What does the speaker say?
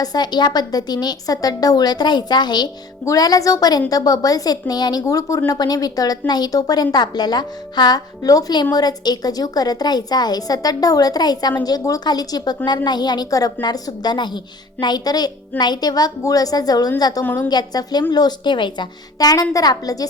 असा या पद्धतीने सतत ढवळत राहायचं आहे. गुळाला जोपर्यंत बबल्स येत नाही आणि गूळ पूर्णपणे वितळत नाही तोपर्यंत आपल्याला हा लो फ्लेमवरच एकजीव करत राहायचा आहे. सतत ढवळत राहायचा म्हणजे गूळ खाली चिपकणार नाही आणि करपणार सुद्धा नाही. नाहीतर नाही तेव्हा गूळ असा जळून जातो, म्हणून गॅसचा फ्लेम लोच ठेवायचा. त्यानंतर आपलं जे